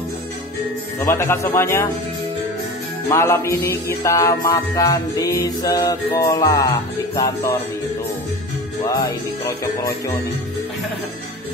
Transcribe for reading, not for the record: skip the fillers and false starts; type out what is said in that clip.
Sobat Tekal semuanya, malam ini kita makan di sekolah, di kantor nih tuh. Wah, ini kroco-kroco nih.